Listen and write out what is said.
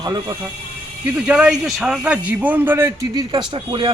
ভালো কথা, কিন্তু যারা এই যে সারাটা জীবন ধরে টিডির কাজটা করে।